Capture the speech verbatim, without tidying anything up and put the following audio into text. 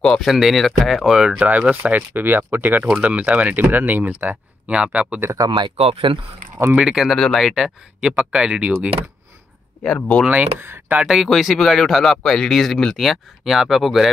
Option दे नहीं रखा है। और ड्राइवर साइड पे भी आपको टिकट होल्डर मिलता है, वैनिटी मिरर नहीं मिलता है। यहाँ पे आपको दे रखा है माइक का ऑप्शन, और मिड के अंदर जो लाइट है ये पक्का L E D होगी। यार बोलना ही, टाटा की कोई सी भी गाड़ी उठा लो आपको एल ई डीज मिलती हैं। यहाँ पे आपको ग्रैब।